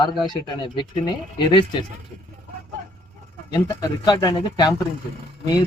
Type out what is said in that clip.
భార్గవ శెట్టి అనే వ్యక్తిని ఎరేజ్ చేశారు. ఎంత రికార్డ్ అనేది ట్యాంపరింగ్ చేశారు. మీరు.